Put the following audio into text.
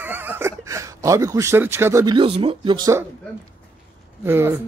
Abi kuşları çıkartabiliyoruz mu? Yoksa?